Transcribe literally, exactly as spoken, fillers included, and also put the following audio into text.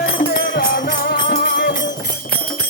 तेरा नाम।